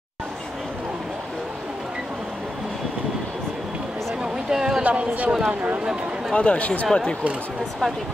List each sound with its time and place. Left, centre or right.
4.5 s speech: centre
4.8 s a woman's voice: right
6.3 s speech: left
6.9 s speech: centre